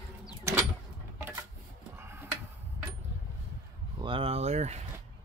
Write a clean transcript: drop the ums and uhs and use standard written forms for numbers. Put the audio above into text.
Pull that out of there.